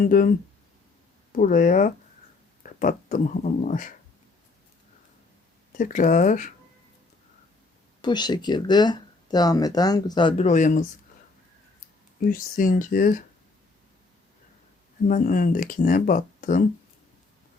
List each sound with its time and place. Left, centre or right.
0.0 s speech: left
1.4 s speech: left
5.7 s speech: left
8.0 s speech: centre
12.2 s speech: left
15.0 s speech: left